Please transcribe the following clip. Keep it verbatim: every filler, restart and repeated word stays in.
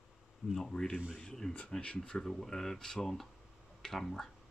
Not reading the information through the uh, phone camera.